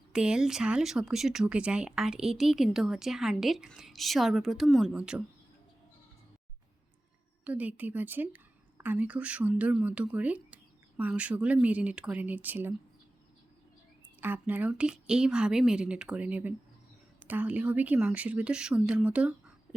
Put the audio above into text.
তেল, ঝাল সব কিছু ঢুকে যায়। আর এটাই কিন্তু হচ্ছে হান্ডির সর্বপ্রথম মূলমন্ত্র। তো দেখতেই পাচ্ছেন আমি খুব সুন্দর মতো করে মাংসগুলো মেরিনেট করে নিচ্ছিলাম। আপনারাও ঠিক এইভাবে মেরিনেট করে নেবেন, তাহলে হবে কি মাংসের ভিতর সুন্দর মতো।